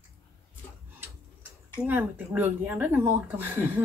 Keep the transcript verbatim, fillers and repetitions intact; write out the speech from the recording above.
Những ai mà tiểu đường thì ăn rất là ngon các bạn.